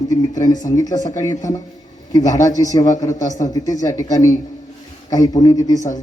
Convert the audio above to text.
तीन मित्रांनी सांगितलं सकाळी येताना की झाडाची सेवा करत असताना तिथेच या ठिकाणी काही पुण्यतिथी साजरी.